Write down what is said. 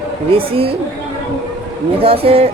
ঋষি মেধাসে।